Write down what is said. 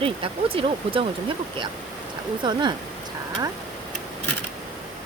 이따 꼬지로 고정을 좀 해볼게요. 자, 우선은 자.